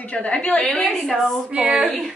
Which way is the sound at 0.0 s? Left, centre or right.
Left.